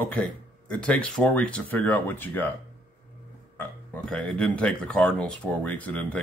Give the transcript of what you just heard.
Okay, it takes 4 weeks to figure out what you got. Okay, it didn't take the Cardinals 4 weeks. It didn't take